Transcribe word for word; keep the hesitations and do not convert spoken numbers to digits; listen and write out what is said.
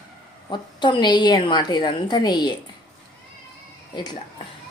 మొత్తం నెయ్యి అన్నమాట, ఇదంతా నెయ్యి ఇట్లా.